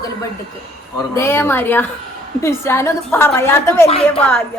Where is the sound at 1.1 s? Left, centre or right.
Centre.